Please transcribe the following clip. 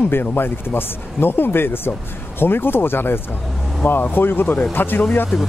んべいの前に来てます。のんべいですよ。褒め言葉じゃないですか。まあこういうことで立ち飲み屋ということ。